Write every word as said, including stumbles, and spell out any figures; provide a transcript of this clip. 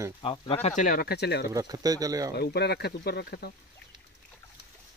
आओ रखा चले आओ, रखा चले आओ। तब रखते चले आओ। और ऊपर रखा, ऊपर रखा था।